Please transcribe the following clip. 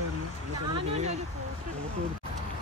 എന്നിട്ട് നമ്മൾ.